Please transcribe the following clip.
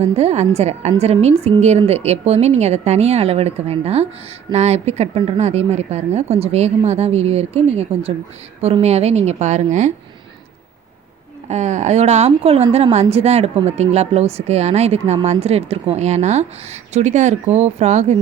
வந்து 5.5 5.5 மீன்ஸ் இங்கேருந்து எப்போதுமே நீங்கள் அதை தனியாக அளவெடுக்க வேண்டாம். நான் எப்படி கட் பண்ணுறேனோ அதே மாதிரி பாருங்கள். கொஞ்சம் வேகமாக தான் வீடியோ இருக்குது, நீங்கள் கொஞ்சம் பொறுமையாகவே நீங்கள் பாருங்கள். அதோட ஆம்கோல் வந்து நம்ம 5 தான் எடுப்போம் பார்த்தீங்களா ப்ளவுஸுக்கு. ஆனால் இதுக்கு நம்ம 5.5 எடுத்திருக்கோம். ஏன்னா சுடிதாருக்கோ ஃப்ராக்.